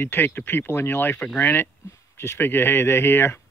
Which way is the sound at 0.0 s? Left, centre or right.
Left.